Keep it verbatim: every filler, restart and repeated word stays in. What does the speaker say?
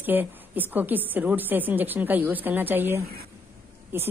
के इसको किस रूट से इस इंजेक्शन का यूज़ करना चाहिए। इस।